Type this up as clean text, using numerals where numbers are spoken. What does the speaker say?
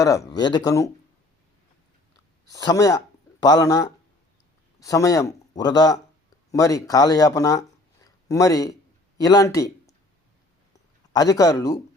వేదికను సమయ పాలన, సమయం వృధా, మరి కాలయాపన, మరి ఇలాంటి అధికారులు.